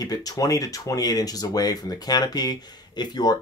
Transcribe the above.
Keep it 20 to 28 inches away from the canopy. If you are